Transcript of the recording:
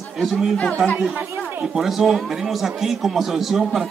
Eso es muy importante y por eso venimos aquí como asociación para